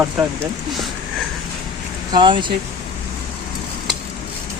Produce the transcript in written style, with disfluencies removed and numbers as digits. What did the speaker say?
Artar bir de. Kaan'ı çek.